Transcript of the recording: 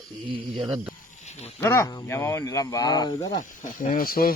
ধরো। নিলাম বা।